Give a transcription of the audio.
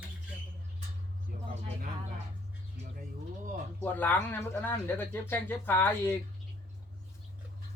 เกี่ยวกับเกี่ยวน้ำก็เกี่ยวได้อยู่ ปวดหลังเนี่ยมันอันนั้นเดี๋ยวก็เจ็บแข้งเจ็บขาอีก